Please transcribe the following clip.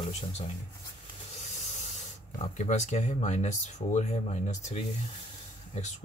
Solutions आएंगे। तो आपके पास क्या है, -4 है, -3 है, एक्स।